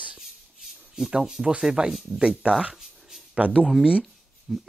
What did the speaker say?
Então você vai deitar para dormir.